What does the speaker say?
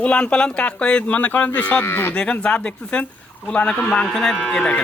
উলান পালান কাক মনে করেন যে সব দুধ, এখানে যা দেখতেছেন উলান এখন মাংস নাই, এ দেখেন।